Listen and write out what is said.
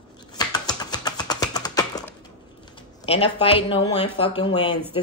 In a fight, no one fucking wins.